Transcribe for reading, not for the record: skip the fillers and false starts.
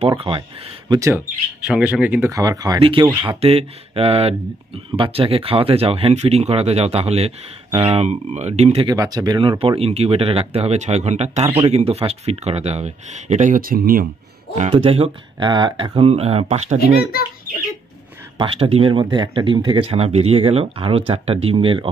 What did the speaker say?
পর খাওয়ায়, বুঝছো? সঙ্গে সঙ্গে কিন্তু খাবার খাওয়ায়। যদি কেউ হাতে বাচ্চাকে খাওয়াতে যাও, হ্যান্ড ফিডিং করাতে যাও, তাহলে ডিম থেকে বাচ্চা বেরোনোর পর ইনকিউবেটারে রাখতে হবে 6 ঘন্টা, তারপরে কিন্তু ফার্স্ট ফিড করাতে হবে। এটাই হচ্ছে নিয়ম। তো যাই হোক, এখন পাঁচটা ডিমের মধ্যে একটা ডিম থেকে ছানা বেরিয়ে গেল, আরও 4টা ডিমের।